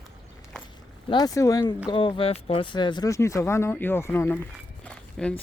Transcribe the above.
Lasy łęgowe w Polsce zróżnicowaną i ochroną. Więc